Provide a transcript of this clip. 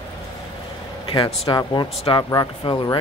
Can't stop, won't stop, Roc-A-Fella.